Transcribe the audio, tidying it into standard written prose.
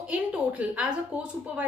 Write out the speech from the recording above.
In total, as a co-supervisor